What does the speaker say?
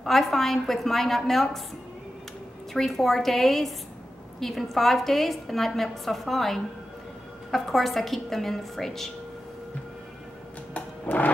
I find with my nut milks, 3-4 days, even 5 days, the nut milks are fine. Of course, I keep them in the fridge.